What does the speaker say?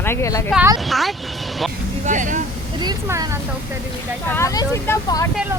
Reels ಮಾಡೋಣ ಅಂತ ಹೋಗ್ತಾ ಇದೀವಿ. ಕಾಲೇಜಿಂದ ಬಾಟಲ್.